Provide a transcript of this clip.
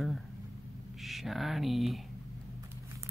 Shiny.